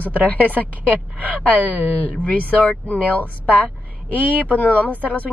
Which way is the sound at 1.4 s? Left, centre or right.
Left.